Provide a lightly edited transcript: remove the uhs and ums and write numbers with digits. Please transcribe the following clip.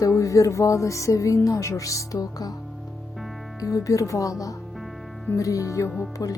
Та увірвалася війна жорстока і обірвала мрій його політ.